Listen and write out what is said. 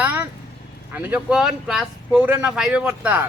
আমি যখন ক্লাস 4-এ না 5-এ পড়তাম।